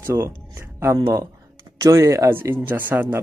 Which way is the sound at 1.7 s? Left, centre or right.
Right.